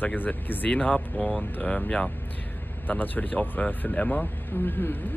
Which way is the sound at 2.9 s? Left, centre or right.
Left.